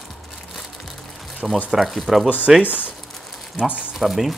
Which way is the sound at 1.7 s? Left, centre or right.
Centre.